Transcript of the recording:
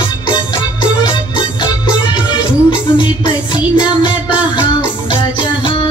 धूप में पसीना मैं बहाऊंगा जहां।